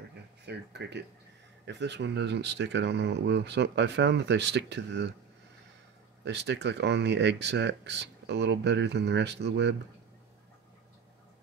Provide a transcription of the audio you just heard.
Third cricket. If this one doesn't stick, I don't know what will. So I found that they stick like on the egg sacs a little better than the rest of the web.